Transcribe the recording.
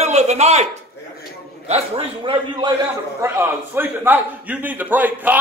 Middle of the night. That's the reason whenever you lay down to sleep at night, you need to pray, God.